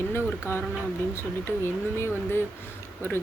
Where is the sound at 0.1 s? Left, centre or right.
Left.